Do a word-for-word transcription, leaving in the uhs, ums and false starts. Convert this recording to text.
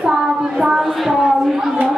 ชาติการปวิทยา